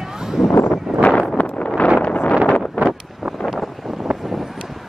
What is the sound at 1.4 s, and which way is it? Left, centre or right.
Wind noise, left.